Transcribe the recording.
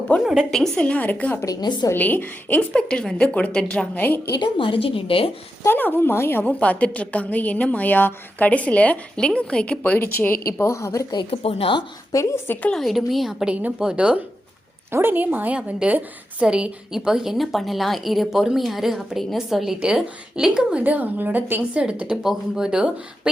பொண்ணோட திங்ஸ் எல்லாம் இருக்குது அப்படின்னு சொல்லி இன்ஸ்பெக்டர் வந்து கொடுத்துட்றாங்க. இடம் மறைஞ்சு நின்று தனாவும் மாயாவும் பார்த்துட்டு இருக்காங்க. என்ன மாயா, கடைசியில் லிங்கம் கைக்கு போயிடுச்சே, இப்போ அவர் கைக்கு போனால் பெரிய சிக்கலாயிடுமே அப்படின்னு போதும் உடனே மாயா வந்து சரி இப்போ என்ன பண்ணலாம், இரு பொறுமையாரு அப்படின்னு சொல்லிட்டு லிங்கம் வந்து அவங்களோட திங்ஸ் எடுத்துகிட்டு போகும்போது.